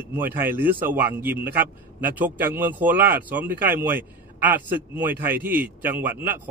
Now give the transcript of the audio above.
มวยไทยหรือสว่างยิมนะครับนักชกจากเมืองโคราชซ้อมที่ค่ายมวยอาจศึกมวยไทยที่จังหวัดนค